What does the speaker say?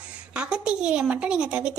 அகத்திக்கீரையை மட்டும் நீங்கள் தவிர்த்து.